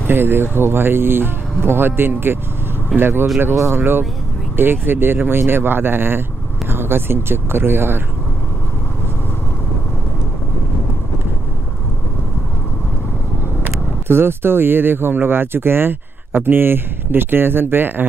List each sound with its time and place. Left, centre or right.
0.0 s speech: right
14.0 s speech: right